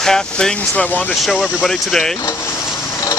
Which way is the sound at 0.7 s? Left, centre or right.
Left.